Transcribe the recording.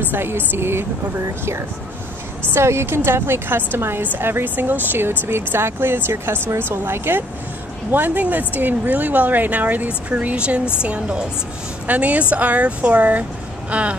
That you see over here. So you can definitely customize every single shoe to be exactly as your customers will like it. One thing that's doing really well right now are these Parisian sandals. And these are for